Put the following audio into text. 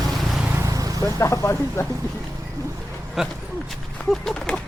ขนตาปาริสัง